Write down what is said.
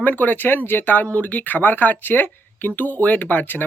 Comment করেছেন যে তার মুরগি খাবার খাচ্ছে কিন্তু ওয়েট বাড়ছে না।